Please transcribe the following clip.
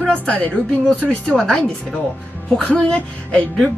ラスターでルーピングをする必要はないんですけど、他のね、ルー